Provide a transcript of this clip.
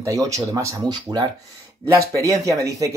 38 de masa muscular, la experiencia me dice que